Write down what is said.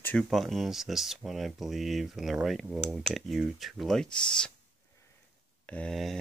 Two buttons. This one, I believe, on the right will get you two lights.